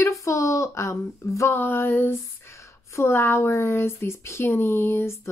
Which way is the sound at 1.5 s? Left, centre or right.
Left.